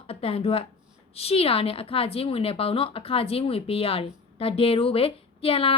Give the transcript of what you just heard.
အသံထွက်ရှိတာနဲ့အခကြေးငွေနဲ့ပေါင်းတော့အခကြေးငွေပေးရတယ်။ဒါဒဲတို့ပဲပြန်လာ။